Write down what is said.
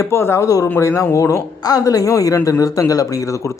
எப்போதாவது ஒரு முறை தான் ஓடும். அதுலேயும் 2 நிறுத்தங்கள் அப்படிங்கிறது கொடுத்து.